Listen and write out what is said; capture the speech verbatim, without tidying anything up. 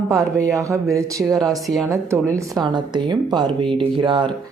பார்வையாக விருச்சிக ராசியான தொழில் ஸ்தானத்தையும் பார்வையிடுகிறார்.